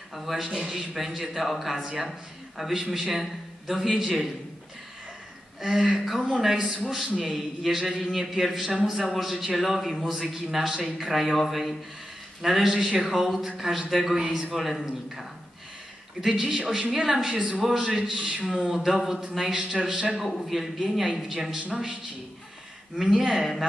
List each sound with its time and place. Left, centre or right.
0.1 s a man's voice: centre
5.6 s a man's voice: centre
18.8 s a man's voice: centre
19.7 s a man's voice: centre
20.2 s a man's voice: centre
22.9 s a man's voice: centre